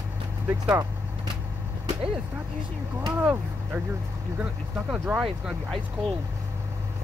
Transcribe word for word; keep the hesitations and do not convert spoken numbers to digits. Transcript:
Big stomp. Aiden, stop using your glove. Or you're you're gonna. It's not gonna dry. It's gonna be ice cold.